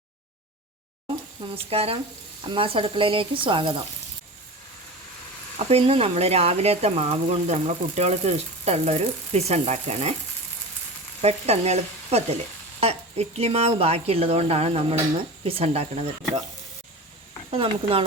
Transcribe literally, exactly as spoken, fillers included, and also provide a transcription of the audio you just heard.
നമസ്കാരം, അമ്മാസ് അടുക്കളയിലേക്ക് സ്വാഗതം. അപ്പോൾ ഇന്ന് നമ്മൾ രാവിലത്തെ മാവ് കൊണ്ട് നമ്മളെ കുട്ടികൾക്ക് ഇഷ്ടമുള്ളൊരു പിസ ഉണ്ടാക്കുകയാണേ. പെട്ടെന്ന് എളുപ്പത്തിൽ. ഇഡ്ഡലി മാവ് ബാക്കിയുള്ളത് കൊണ്ടാണ് നമ്മളിന്ന് പിസ ഉണ്ടാക്കണത് കേട്ടോ. അപ്പോൾ നമുക്ക് നാളെ.